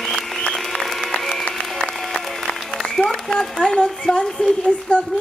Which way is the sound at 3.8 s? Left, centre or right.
Centre.